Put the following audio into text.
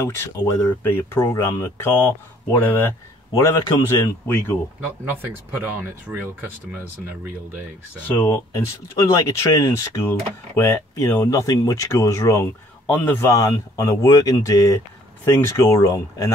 out or whether it be a program in a car, whatever comes in, we go. Nothing's put on, it's real customers and a real day. So, and unlike a training school where, you know, nothing much goes wrong, on the van, on a working day, things go wrong, and